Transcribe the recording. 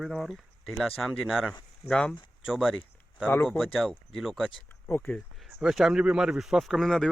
તમારું? ઢીલા શામજી નારણ. ગામ? ચોબારી, તાલુકો તાલુકો? ભચાઉ, જિલ્લો કચ્છ. ઓકે, હવે શ્યામજીભાઈ, મારે વિશ્વાસ કંપનીના.